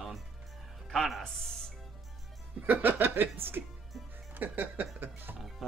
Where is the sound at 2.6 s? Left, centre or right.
Right.